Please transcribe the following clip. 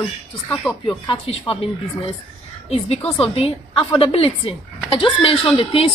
To start up your catfish farming business is because of the affordability. I just mentioned the things.